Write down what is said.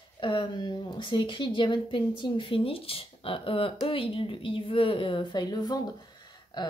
C'est écrit Diamond Painting Finish. Eux, ils le vendent.